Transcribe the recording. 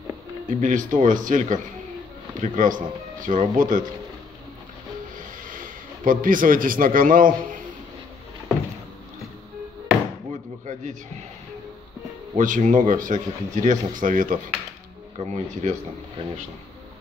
И берестовая стелька. Прекрасно все работает. Подписывайтесь на канал. Будет выходить очень много всяких интересных советов. Кому интересно, конечно.